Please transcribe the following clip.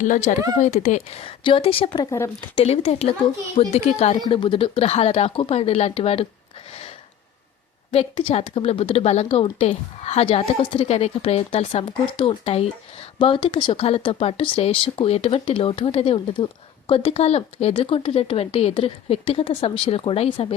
జరగబోయేది ఇదే. జ్యోతిష ప్రకారం తెలివితేటలకు బుద్ధికి కారకుడు బుధుడు. గ్రహాల రాకుమారుడు లాంటి వాడు. వ్యక్తి జాతకంలో బుధుడు బలంగా ఉంటే ఆ జాతకస్తుడికి అనేక ప్రయత్నాలు సమకూరుతూ ఉంటాయి. భౌతిక సుఖాలతో పాటు శ్రేయస్సుకు ఎటువంటి లోటు అనేది ఉండదు. కొద్ది కాలం ఎదుర్కొంటున్నటువంటి వ్యక్తిగత సమస్యలు కూడా ఈ సమయం.